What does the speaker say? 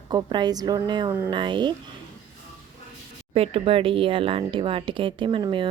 తక్కువ ప్రైస్లోనే ఉన్నాయి. పెట్టుబడి అలాంటి వాటికైతే మనం.